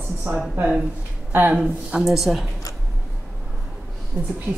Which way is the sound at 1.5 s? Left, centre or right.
Centre.